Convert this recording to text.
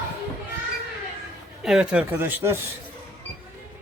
Evet arkadaşlar.